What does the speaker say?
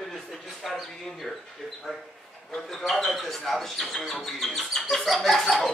They just got to be in here. If like with the dog like this, now that she's doing obedience, if something makes her go